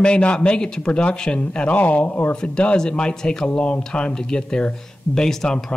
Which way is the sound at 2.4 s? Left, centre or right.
Left.